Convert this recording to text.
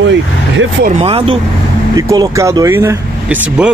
Foi reformado e colocado aí, né? Esse banco.